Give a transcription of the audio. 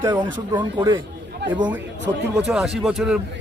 অংশগ্রহণ করে এবং 70 বছর 80 বছরের।